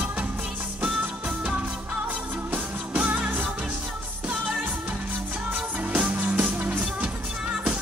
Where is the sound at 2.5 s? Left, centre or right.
Right.